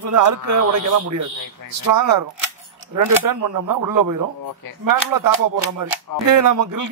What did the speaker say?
வந்து அறுக்க உடைக்கலாம் முடியாது, ஸ்ட்ராங்கா இருக்கும். ரெண்டு டர்ன் பண்ணோம்னா உள்ள போயிடும். மேனுவலா தாப்பா போடுற மாதிரி. இதே நம்ம கிரில்.